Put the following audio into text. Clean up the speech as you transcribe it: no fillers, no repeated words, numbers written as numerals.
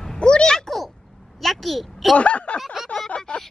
고리. 타코. 야끼.